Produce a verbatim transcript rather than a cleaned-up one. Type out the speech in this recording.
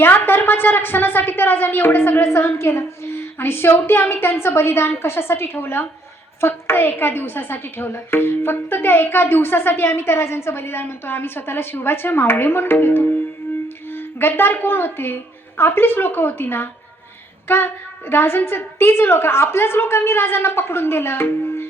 या धर्माच्या रक्षणासाठी त्या राजांनी एवढं सगळं सहन केलं आणि शेवटी आम्ही त्यांचं बलिदान कशासाठी ठेवलं? फक्त एका दिवसासाठी ठेवलं. फक्त त्या एका दिवसासाठी आम्ही त्या राजांचं बलिदान म्हणतो. आम्ही स्वतःला शिवबाचे मावळे म्हणून घेतो. गद्दार कोण होते? आपलीच लोक होती ना? का राजांचं तीच लोक, आपल्याच लोकांनी राजांना पकडून दिलं.